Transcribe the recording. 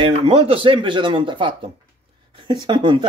È molto semplice da montare. Fatto. È già montato.